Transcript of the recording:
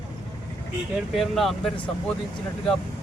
పేరు పేరున అందరిని సంబోధించినట్టుగా.